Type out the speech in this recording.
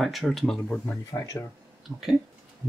To motherboard manufacturer. Okay.